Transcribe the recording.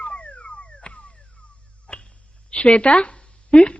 Shweta.